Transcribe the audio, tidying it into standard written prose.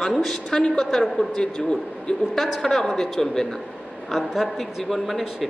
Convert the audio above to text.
আনুষ্ঠানিকতার ওপর যে জোর, যে ওটা ছাড়া আমাদের চলবে না, আধ্যাত্মিক জীবন মানে সেটা।